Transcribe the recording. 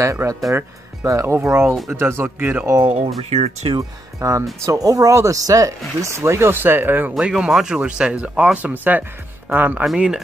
Right there. But overall, it does look good all over here too. So overall, the set, this Lego set, Lego modular set, is an awesome set. I mean,